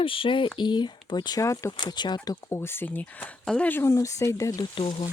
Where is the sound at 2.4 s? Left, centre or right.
Left.